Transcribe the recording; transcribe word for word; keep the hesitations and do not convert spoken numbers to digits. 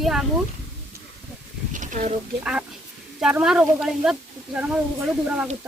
ಹಾಗೂ ಆರೋಗ್ಯ ಚರ್ಮ ರೋಗಗಳಿಂದ ಚರ್ಮ ರೋಗಗಳು ದೂರವಾಗುತ್ತವೆ.